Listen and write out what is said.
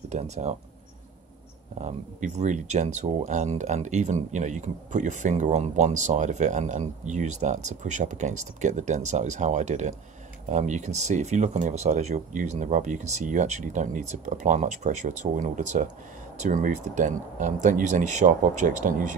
The dent out. Be really gentle, and even, you know, you can put your finger on one side of it and use that to push up against to get the dents out, is how I did it. You can see, if you look on the other side as you're using the rubber, you can see you actually don't need to apply much pressure at all in order to remove the dent. Don't use any sharp objects, don't use